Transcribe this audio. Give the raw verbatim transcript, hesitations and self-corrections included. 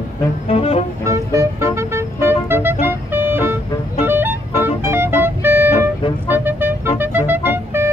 (no speech)